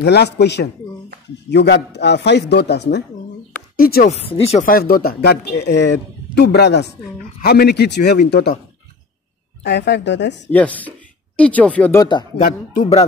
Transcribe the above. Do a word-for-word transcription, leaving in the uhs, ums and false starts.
The last question. You got uh, five daughters, ne? Each of these your five daughter got uh, uh, two brothers. How many kids you have in total? I have five daughters. Yes. Each of your daughter got two brothers.